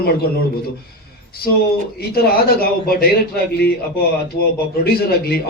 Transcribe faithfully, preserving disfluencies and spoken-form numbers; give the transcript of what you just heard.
ಮಾಡ್ಕೊಂಡು ನೋಡ್ಬೋದು. ಸೊ ಈ ತರ ಆದಾಗ ಒಬ್ಬ ಡೈರೆಕ್ಟರ್ ಆಗಲಿ ಅಥವಾ ಅಥವಾ ಒಬ್ಬ ಪ್ರೊಡ್ಯೂಸರ್ ಆಗಲಿ.